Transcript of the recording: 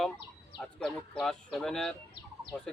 আজকে আমি ক্লাস 7-এর।